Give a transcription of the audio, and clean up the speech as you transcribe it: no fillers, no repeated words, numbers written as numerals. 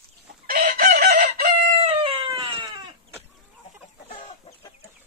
(no speech)